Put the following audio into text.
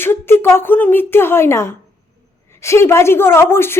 সত্যি কখনো মিথ্যে হয় না। সেই বাজিগর অবশ্যই।